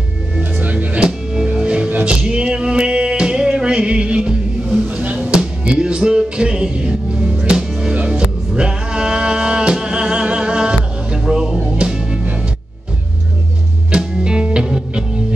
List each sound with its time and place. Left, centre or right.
0.4 s music: right
0.9 s music: centre
13.9 s music: centre